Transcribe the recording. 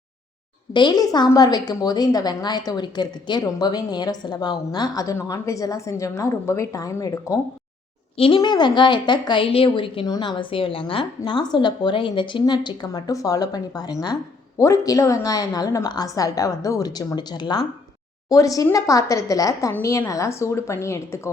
Daily sambar வைக்கும்போது இந்த வெங்காயத்தை உரிக்கிறதுக்கே ரொம்பவே நேரம் செலவாகுங்க. அதுவும் நான்வெஜ்ஜெல்லாம் செஞ்சோம்னா ரொம்பவே டைம் எடுக்கும். இனிமேல் வெங்காயத்தை கையிலேயே உரிக்கணும்னு அவசியம் இல்லைங்க. நான் சொல்ல போகிற இந்த சின்ன ட்ரிக்கை மட்டும் ஃபாலோ பண்ணி பாருங்கள். 1 கிலோ வெங்காயம்னாலும் நம்ம அசால்ட்டாக வந்து உரித்து முடிச்சிடலாம். ஒரு சின்ன பாத்திரத்தில் தண்ணியை நல்லா சூடு பண்ணி எடுத்துக்கோங்க.